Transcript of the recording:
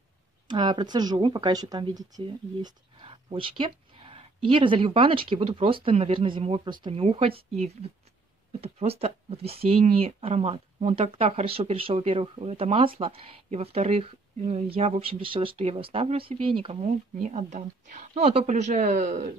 Процежу, пока еще там, видите, есть почки. И разолью в баночки, буду просто, наверное, зимой просто нюхать. И это просто вот весенний аромат. Он так хорошо перешел, во-первых, в это масло. И, во-вторых, я, в общем, решила, что я его оставлю себе, никому не отдам. Ну, а тополь уже.